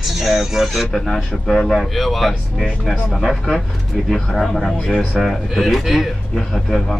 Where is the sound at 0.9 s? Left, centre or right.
Centre.